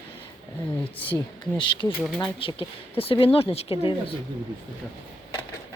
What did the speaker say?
Ці книжки, журнальчики. Ти собі ножнички дивишся? Дивлюсь, така.